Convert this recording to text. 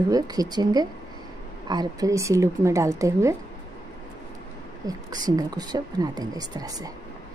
हुए खींचेंगे और फिर इसी लूप में डालते हुए एक सिंगल क्रोशिया बना देंगे इस तरह से।